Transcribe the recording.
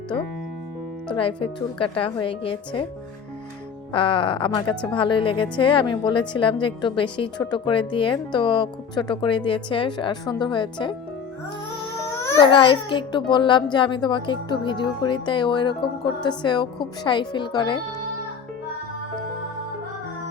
তো রাইফের চুল কাটা হয়ে গিয়েছে। আমার কাছে ভালোই লেগেছে। আমি বলেছিলাম যে একটু বেশি ছোট করে দিয়েন, তো খুব ছোট করে দিয়েছে আর সুন্দর হয়েছে। তো রাইফকে একটু বললাম যে আমি তোমাকে একটু ভিডিও করি, তাই ও এরকম করতেছে, ও খুব শাই ফিল করে।